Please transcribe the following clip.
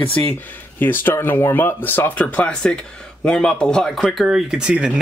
You can see he is starting to warm up. The softer plastic warm up a lot quicker. You can see the